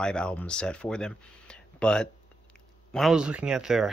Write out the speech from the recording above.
Album set for them. But when I was looking at their